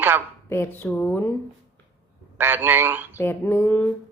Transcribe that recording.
ครับ 80 81 81